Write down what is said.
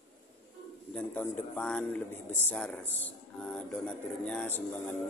Dan tahun depan lebih besar donaturnya, sumbangannya.